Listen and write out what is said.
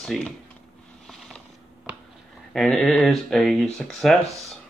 See. And it is a success.